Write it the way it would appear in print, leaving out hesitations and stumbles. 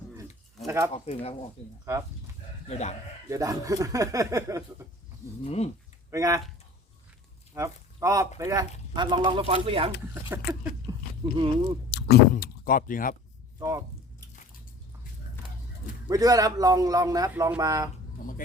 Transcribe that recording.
นะครับ ออกสื่อมาแล้วผมออกสื่อมา ครับ เดี๋ยวดัง เดี๋ยวดัง เป็นไง ครับตอบเป็นไงอ่ะลองฟังเสียงอื้อหือ กรอบจริงครับ ตอบไม่เชื่อนะครับ ลองนะครับ ลองมา ผมมา